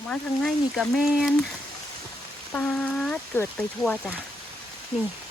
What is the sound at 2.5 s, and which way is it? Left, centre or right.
Speech, centre.